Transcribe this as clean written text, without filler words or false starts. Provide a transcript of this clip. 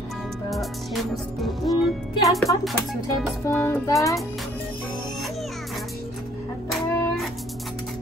About a tablespoon. Yeah, probably about 2 tablespoons of that. Pepper.